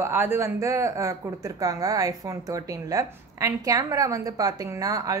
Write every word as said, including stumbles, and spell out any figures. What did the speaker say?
அது வந்து கொடுத்துருக்காங்க ஐஃபோன் தேர்ட்டீனில். அண்ட் கேமரா வந்து பார்த்திங்கன்னா.